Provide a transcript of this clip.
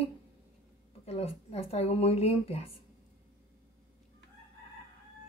Porque las traigo muy limpias.